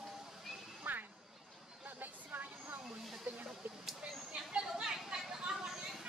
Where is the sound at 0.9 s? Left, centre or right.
Right.